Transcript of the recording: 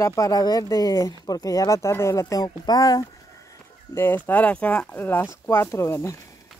Para ver porque ya la tarde la tengo ocupada, de estar acá las 4, ¿verdad?